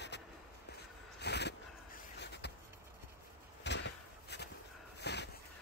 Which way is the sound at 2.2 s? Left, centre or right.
Left.